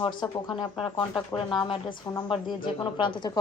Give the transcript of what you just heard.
WhatsApp, ওখানে আপনারা contact করে নাম, address, phone number দিয়ে যে কোনো প্রান্ত থেকে।